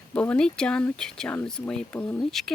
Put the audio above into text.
Бо вони тянуть, тянуть з моєї полунички.